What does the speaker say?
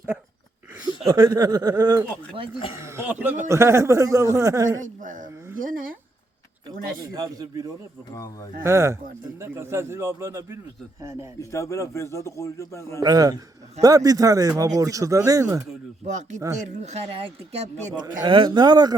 Aynen. Hemen zaman. Yana. Kardeş hepsi bir olur mu? Vallahi. He. Sen ne kadar sen ablana bir misin? İşte böyle Feyzad'ı konuşuyor ben He. Ben bir taneyim ha Borçlu'da değil mi? söylüyorsun. Baki ter ruhara ektikap. He, ne alaka?